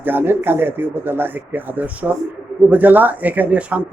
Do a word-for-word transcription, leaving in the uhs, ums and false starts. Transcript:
জানেন, কালিহাতী উপজেলা একটি আদর্শ উপজেলা। এখানে শান্তি।